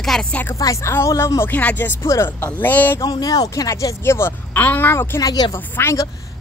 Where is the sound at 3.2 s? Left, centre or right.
Left.